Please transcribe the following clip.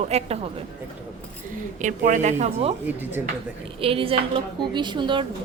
একটা হবে। একটা হবে। এরপরে দেখাবো এই ডিজাইনটা দেখেন। এই ডিজাইনগুলো খুবই সুন্দর।